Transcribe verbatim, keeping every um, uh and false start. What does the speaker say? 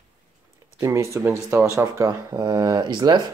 W tym miejscu będzie stała szafka i zlew.